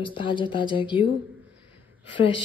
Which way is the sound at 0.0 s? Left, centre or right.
Centre.